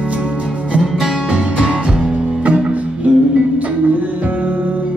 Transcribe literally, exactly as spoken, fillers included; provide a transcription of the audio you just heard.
Learn to live.